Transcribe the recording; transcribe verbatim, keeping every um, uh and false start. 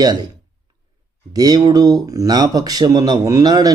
దేవుడు నా పక్షమున ఉన్నాడని.